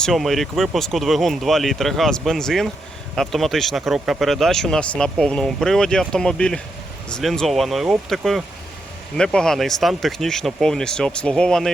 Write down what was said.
Сьомий рік випуску, двигун 2 літри, газ, бензин, автоматична коробка передач у нас на повному приводі автомобіль з лінзованою оптикою. Непоганий стан, технічно повністю обслугований.